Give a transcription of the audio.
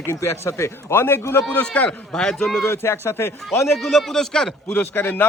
কিন্তু একসাথে অনেকগুলো পুরস্কার ভাইয়ের জন্য রয়েছে, একসাথে অনেকগুলো পুরস্কার। পুরস্কারের নাম।